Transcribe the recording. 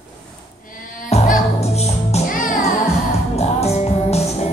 And go. Yeah.